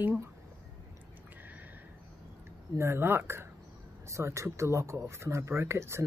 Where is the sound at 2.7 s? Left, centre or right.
Right.